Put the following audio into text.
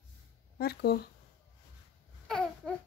Marco.